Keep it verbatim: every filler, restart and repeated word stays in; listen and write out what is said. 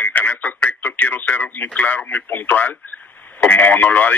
En este aspecto quiero ser muy claro, muy puntual, como nos lo ha